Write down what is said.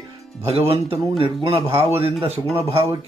ಭಗವಂತನು ನಿರ್ಗುಣ ಭಾವದಿಂದ ಸುಗುಣ ಭಾವಕ್ಕೆ.